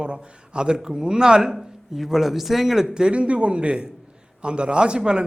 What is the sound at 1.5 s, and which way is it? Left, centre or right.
Speech, centre.